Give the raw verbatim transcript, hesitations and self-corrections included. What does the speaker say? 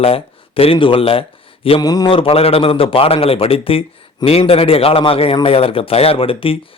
தெரிந்து கொள்ள என் முன்னோர் பலரிடமிருந்து பாடங்களை படித்து நீண்ட நெடிய காலமாக என்னை அதற்கு தயார்படுத்தி.